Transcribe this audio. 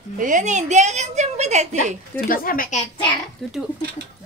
Iya nih, dia kan sempit tadi. Juga sampai kecer. Duduk.